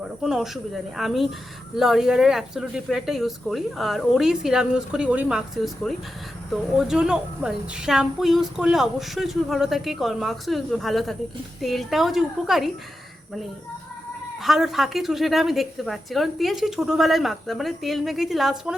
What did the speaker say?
পারো, কোনো অসুবিধা নেই। আমি লরিয়ারের অ্যাবসোলুট রিপেয়ারটা ইউজ করি, আর ওরই সিরাম ইউজ করি, ওরই মাস্ক ইউজ করি। তো ওর জন্য মানে শ্যাম্পু ইউজ করলে অবশ্যই চুল ভালো থাকে, মাস্কও ভালো থাকে, কিন্তু তেলটাও যে উপকারী, মানে ভালো থাকে চুল, সেটা আমি দেখতে পাচ্ছি। কারণ তেল সেই ছোটোবেলায় মাখতাম, মানে তেল মেখেছি লাস্ট মনে।